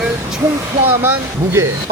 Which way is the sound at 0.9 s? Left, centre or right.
Right.